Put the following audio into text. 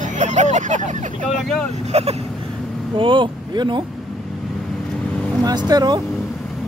Ikaw lang yun. Oo, yun oh. Master oh.